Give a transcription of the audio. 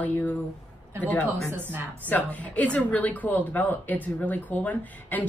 You the And we'll post this map. So it's a really cool it's a really cool one. And